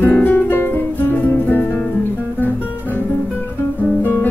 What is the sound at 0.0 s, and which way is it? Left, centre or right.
Guitar, left.